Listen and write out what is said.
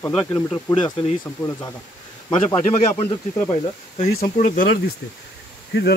15 kilometre पुढे असलेली ही संपूर्ण जागा. माझ्या पाठीमागे आपण जर चित्र पाहिलं तर ही संपूर्ण दरड दिसते. ही दरड.